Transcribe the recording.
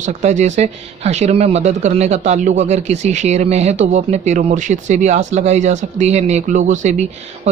सकता है। जैसे हश्र में मदद करने का ताल्लुक अगर किसी शेर में है तो वो अपने पीर मुर्शिद से भी आस लगाई जा सकती है, नेक लोगों से भी। और।